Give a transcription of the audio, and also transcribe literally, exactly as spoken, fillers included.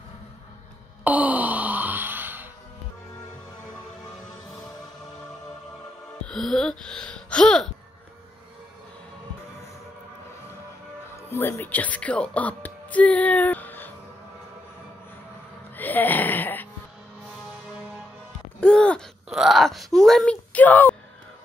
Oh. Huh? Huh. Let me just go up there. Uh, uh, let me go.